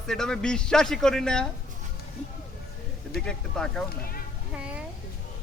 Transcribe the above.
এটা আমি বিশ্বাসই করি না। এদিকে একটু তাকাও না। হ্যাঁ।